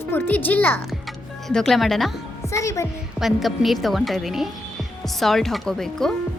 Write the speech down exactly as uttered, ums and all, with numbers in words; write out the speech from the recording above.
ಪೂರ್ತಿ ಜಿಲ್ಲಾ. ಧೋಕ್ಲ ಮಾಡೋಣ. ಸರಿ, ಬನ್ನಿ. ಒಂದು ಕಪ್ ನೀರು ತೊಗೊತಾ ಇದ್ದೀನಿ. ಸಾಲ್ಟ್ ಹಾಕೋಬೇಕು.